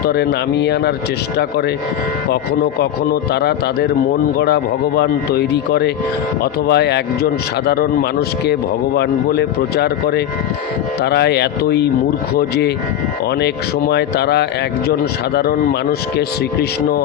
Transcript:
স্তরে নামিয়ে আনার চেষ্টা করে। কখনো কখনো তারা তাদের মন গড়া ভগবান তৈরি করে অথবা একজন সাধারণ মানুষকে ভগবান বলে প্রচার করে। তারা এতই মূর্খ যে অনেক সময় তারা একজন সাধারণ মানুষকে শ্রীকৃষ্ণ।